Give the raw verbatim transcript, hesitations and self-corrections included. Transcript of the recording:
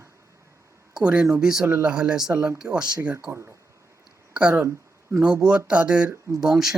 করে নবী সাল্লাল্লাহু আলাইহি সাল্লামকে অস্বীকার করল, কারণ নবুয়ত তাদের বংশে।